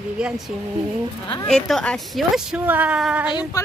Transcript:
Vivian Chiming. Ito as usual. Ayun pala.